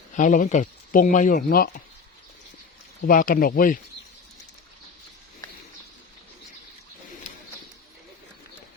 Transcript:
หาแล้วมันก็ปงมาอยู่หรอกเนาะ ว่ากันดอกเว้ย